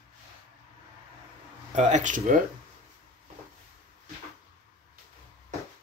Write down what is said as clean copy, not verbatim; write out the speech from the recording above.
Extrovert.